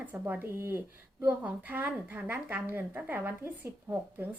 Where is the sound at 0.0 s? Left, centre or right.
Right.